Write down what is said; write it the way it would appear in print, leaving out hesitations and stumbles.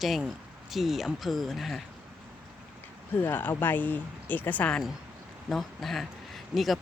จ้งที่อำเภอนะคะ เพื่อเอาใบเอกสาร เนาะนะคะนี่ก็